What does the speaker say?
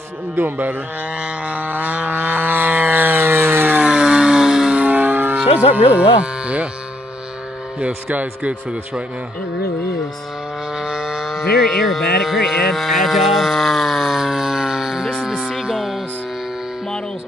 I'm doing better. Shows up really well. Yeah. Yeah, the sky's good for this right now. It really is. Very aerobatic, very agile. And this is the Seagulls models.